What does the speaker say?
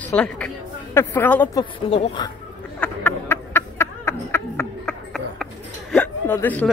Leuk. Vooral op een vlog. Dat is leuk.